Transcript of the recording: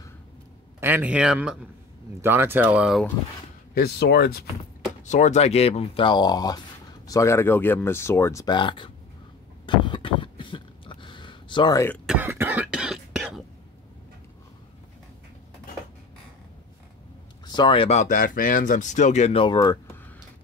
And him, Donatello, his swords I gave him fell off, so I got to go give him his swords back. Sorry. Sorry about that, fans. I'm still getting over